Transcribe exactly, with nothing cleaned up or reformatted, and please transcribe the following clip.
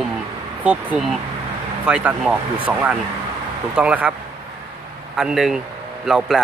ควบคุม ไฟตัดหมอกอยู่สองอัน ถูกต้องแล้วครับ อันหนึ่งเราแปล